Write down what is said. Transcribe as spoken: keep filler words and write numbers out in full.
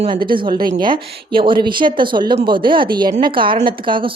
வந்துட்டு சொல்கிறீங்க. ஒரு விஷயத்த சொல்லும்போது அது என்ன காரணத்துக்காக.